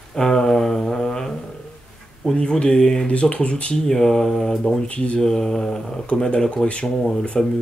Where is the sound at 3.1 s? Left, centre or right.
Left.